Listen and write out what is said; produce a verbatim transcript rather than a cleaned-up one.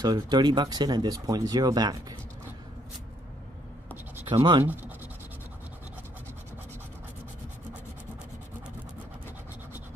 So thirty bucks in at this point, zero back. Come on.